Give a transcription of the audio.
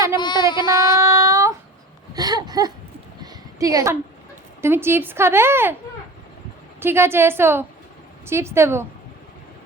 মুখটা দেখে নাও। ঠিক আছে, তুমি চিপস খাবে? ঠিক আছে, এসো, চিপস দেবো।